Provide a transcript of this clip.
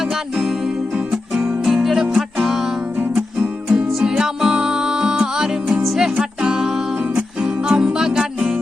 বাগানে ইটের ভাটা হচ্ছে আমার মিছে হাঁটা। আম বাগানে।